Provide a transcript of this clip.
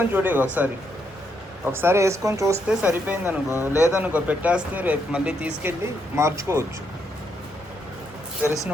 చూడు ఒకసారి వేసుకొని చూస్తే సరిపోయింది అనుకో, లేదనుకో పెట్టేస్తే రేపు మళ్ళీ తీసుకెళ్ళి మార్చుకోవచ్చు. తెలిసిన.